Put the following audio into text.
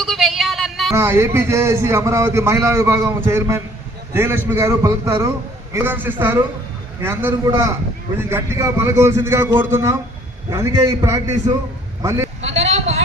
వెయ్యాలన్నా మన ఏపీజేఏసీ అమరావతి మహిళా విభాగం చైర్మన్ జయలక్ష్మి గారు పలుకుతారు, మీరు ఇస్తారు. మీ అందరూ కూడా కొంచెం గట్టిగా పలకవలసిందిగా కోరుతున్నాం. అందుకే ఈ ప్రాక్టీసు మళ్ళీ. Mother of.